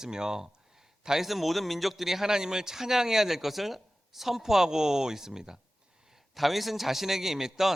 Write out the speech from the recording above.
있으며 다윗은 모든 민족들이 하나님을 찬양해야 될 것을 선포하고 있습니다. 다윗은 자신에게 임했던